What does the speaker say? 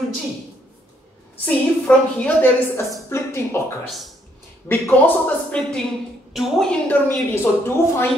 G. See, from here there is a splitting occurs. Because of the splitting, two intermediates or two